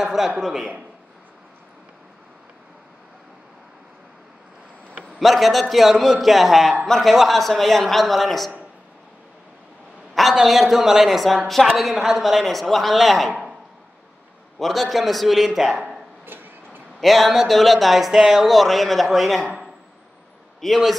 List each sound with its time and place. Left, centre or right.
0.0 s a man's voice: centre
5.2 s a woman's voice: centre
10.3 s a woman's voice: centre
14.6 s a woman's voice: centre
16.3 s a sound: right
17.0 s a woman's voice: centre
20.6 s a woman's voice: centre